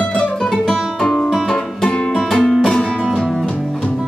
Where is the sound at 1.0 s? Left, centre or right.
Centre.